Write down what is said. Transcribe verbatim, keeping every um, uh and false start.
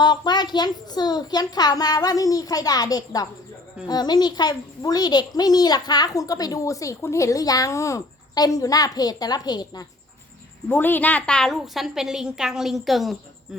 ออกมาเขียนสื่อเขียนข่าวมาว่าไม่มีใครด่าเด็กดอก เออ ไม่มีใครบูลลี่เด็ก ไม่มีหรอคะ คุณก็ไปดูสิ คุณเห็นหรือยัง เต็มอยู่หน้าเพจแต่ละเพจนะ บูลลี่หน้าตาลูกฉันเป็นลิงกังลิงเกิง